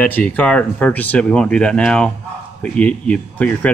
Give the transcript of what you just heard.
Add to your cart and purchase it. We won't do that now, but you put your credit